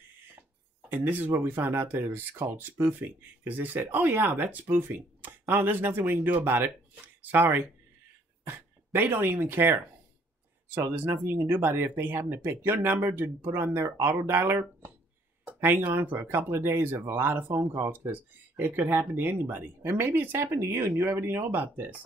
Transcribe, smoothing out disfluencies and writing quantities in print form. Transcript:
And this is where we found out that it was called spoofing, because they said, oh yeah, that's spoofing. Oh, there's nothing we can do about it. Sorry. They don't even care. So there's nothing you can do about it if they happen to pick your number to put on their autodialer. Hang on for a couple of days of a lot of phone calls, because it could happen to anybody. And maybe it's happened to you and you already know about this.